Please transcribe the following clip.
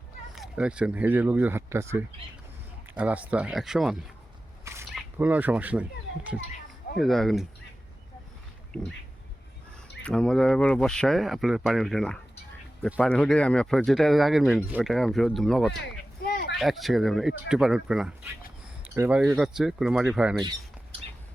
দেখছেন, এই যে লোকজন হাঁটতে আছে আর রাস্তা এক সমান, কোনো সমস্যা নেই, বুঝছেন? এই জায়গা নেই। আর মজার ব্যাপার, বর্ষায় আপনাদের পানি উঠে না। যে পানি উঠে আমি আপনার যেটা লাগে মেন ওইটাকে আমি ফেরত দেবো নগদ, এক সেকেন্ড দেবো না, একটু পানি উঠবে না। এবার এটা হচ্ছে কোনো মাটি ফাড়া নেই।